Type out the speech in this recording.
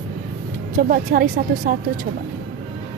Coba cari satu-satu coba.